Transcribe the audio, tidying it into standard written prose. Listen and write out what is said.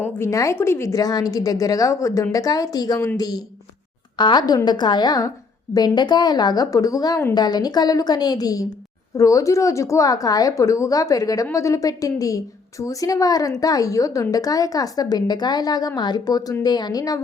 వినాయకుడి విగ్రహానికి దగ్గరగా ఒక దొండకాయ తీగ ఉంది. ఆ దొండకాయ బెండకాయలాగా పొడవుగా ఉండాలని కలలు కనేది. రోజు రోజుకు ఆ కాయ పొడవుగా పెరగడం మొదలుపెట్టింది. చూసిన వారంతా అయ్యో, దొండకాయ కాస్త బెండకాయలాగా మారిపోతుందే అని.